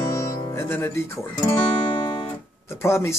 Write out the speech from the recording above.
And then a D chord. The problem he's